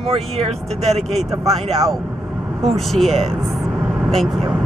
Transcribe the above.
More years to dedicate to find out who she is. Thank you.